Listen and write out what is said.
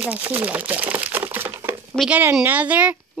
I see like it. We got another.